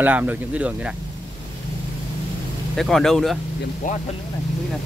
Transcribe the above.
Làm được những cái đường như này. Thế còn đâu nữa? Điểm có thân nữa này, này.